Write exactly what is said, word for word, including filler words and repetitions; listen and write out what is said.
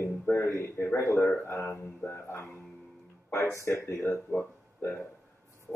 Very irregular, and uh, I'm quite skeptical at what uh,